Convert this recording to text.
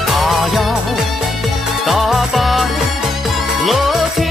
大摇大摆乐。